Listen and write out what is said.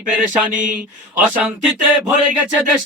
পেরেশানি। অশান্তিতে ভরে গেছে দেশ।